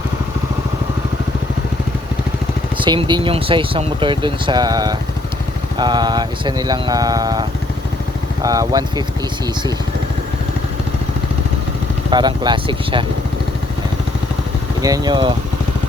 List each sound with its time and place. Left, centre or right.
2.8 s speech: centre
12.1 s speech: centre
14.8 s speech: centre